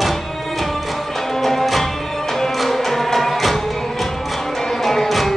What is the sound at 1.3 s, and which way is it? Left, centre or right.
Music, centre.